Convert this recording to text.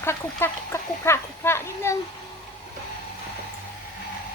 คลักคลุกคลักคลุกคลักคลุกคลักคลุกคลักนิดนึง